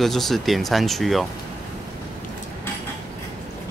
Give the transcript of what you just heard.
这就是点餐区哦。